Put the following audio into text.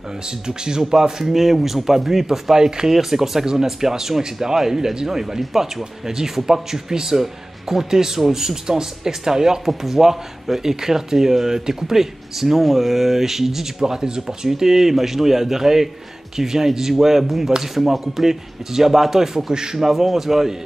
Donc s'ils n'ont pas fumé ou ils n'ont pas bu, ils peuvent pas écrire, c'est comme ça qu'ils ont une inspiration, etc. Et lui, il a dit non, il valide pas, tu vois. Il a dit, il faut pas que tu puisses compter sur une substance extérieure pour pouvoir écrire tes couplets. Sinon, il dit, tu peux rater des opportunités. Imaginons, il y a Dre qui vient et dit, ouais, boum, vas-y, fais-moi un couplet. Et tu dis, ah bah attends, il faut que je fume avant, tu vois.